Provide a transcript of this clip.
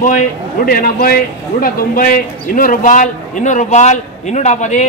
180, 190, 200 రూపాయలు, 200 రూపాయలు, 250.